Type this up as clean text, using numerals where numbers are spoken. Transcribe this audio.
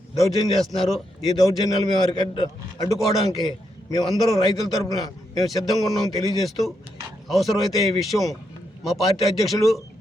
దౌర్జన్యం చేస్తున్నారు. ఈ దౌర్జన్యాలు మేము అడ్డుకోవడానికి మేమందరూ రైతుల తరపున మేము సిద్ధంగా ఉన్నాం తెలియజేస్తూ, అవసరమైతే ఈ విషయం మా పార్టీ అధ్యక్షులు